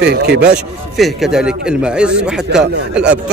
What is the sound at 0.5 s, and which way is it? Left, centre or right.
A man's voice, centre.